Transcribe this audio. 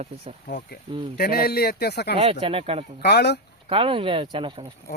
Sir. Okay. ತೆನೆಯಲ್ಲಿ ವ್ಯತ್ಯಾಸ ಕಾಣಿಸ್ತದೆ? ಚೆನ್ನಾಗಿ ಕಾಣ್ತದೆ. ಕಾಳು? ಕಾಳು ಚೆನ್ನಾಗಿ ಕಾಣಿಸ್ತದೆ.